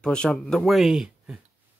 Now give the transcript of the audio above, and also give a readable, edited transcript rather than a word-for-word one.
Push out the way.